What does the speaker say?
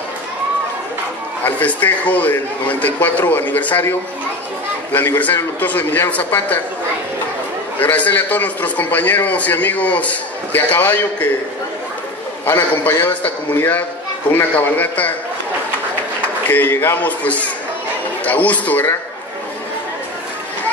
Al festejo del 94 aniversario, el aniversario luctuoso de Emiliano Zapata. Agradecerle a todos nuestros compañeros y amigos de a caballo que han acompañado a esta comunidad con una cabalgata que llegamos pues a gusto, ¿verdad?